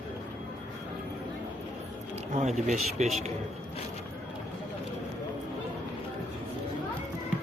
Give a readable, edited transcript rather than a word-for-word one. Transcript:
Haydi 5 5.